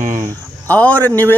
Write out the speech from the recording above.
और।